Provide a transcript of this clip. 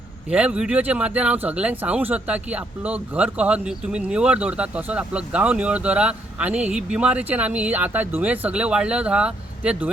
हे व्हिडियोचे माध्यमान हांव सगल्यांक सांगूंक सोदता की आपलो घर कसो तुमी निवळ दवरता तसोच आपलो गांव निवळ दवरा. आनी ही बिमारीचेर आमी ही आतां दुयेंस सगळे वाडले आहा ते दुयेंस.